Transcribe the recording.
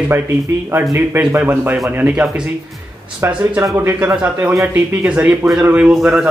By TP और delete page by one by one, यानी कि आप किसी स्पेसिफिक चैनल को डिलीट करना चाहते हो या टीपी के जरिए पूरे चैनल को रिमूव करना चाहते।